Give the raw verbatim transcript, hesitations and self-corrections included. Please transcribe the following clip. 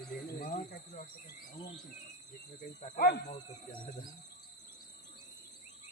मग काय तुला वाटतं काय? एकमेकांची ताकद आजमावत होती.